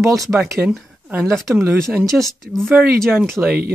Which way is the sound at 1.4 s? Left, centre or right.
Right.